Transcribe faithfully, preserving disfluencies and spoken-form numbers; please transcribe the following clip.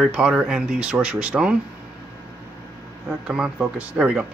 Harry Potter and the Sorcerer's Stone. Uh, come on, focus. There we go.